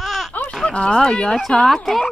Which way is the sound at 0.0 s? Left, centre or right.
Centre.